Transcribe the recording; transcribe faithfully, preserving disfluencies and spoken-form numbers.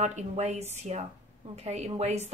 in ways here, okay, in ways